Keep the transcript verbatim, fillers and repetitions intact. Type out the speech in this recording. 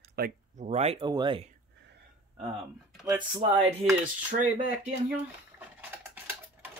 Like, right away. Um, let's slide his tray back in here.